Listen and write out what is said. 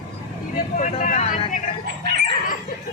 Photo కావాలి.